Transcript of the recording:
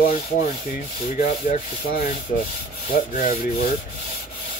On quarantine, so we got the extra time to let gravity work.